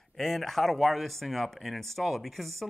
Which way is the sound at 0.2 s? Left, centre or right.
Centre.